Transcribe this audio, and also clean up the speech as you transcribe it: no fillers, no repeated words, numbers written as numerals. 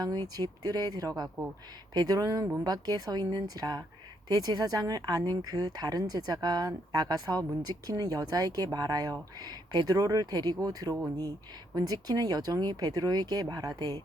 집 뜰에 들어가고 베드로는 문 밖에 서 있는지라. 대제사장을 아는 그 다른 제자가 나가서 문 지키는 여자에게 말하여 베드로를 데리고 들어오니 문 지키는 여종이 베드로에게 말하되.